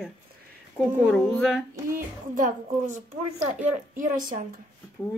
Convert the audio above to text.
Кукуруза. И, да, кукуруза пульта и росянка.